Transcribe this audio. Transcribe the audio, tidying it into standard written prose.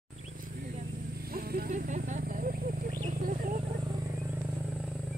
Iya.